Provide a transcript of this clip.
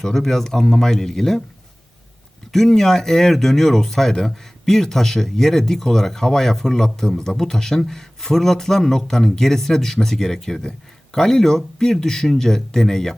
Soru biraz anlamayla ilgili. Dünya eğer dönüyor olsaydı bir taşı yere dik olarak havaya fırlattığımızda bu taşın fırlatılan noktanın gerisine düşmesi gerekirdi. Galileo bir düşünce deneyi yaptı.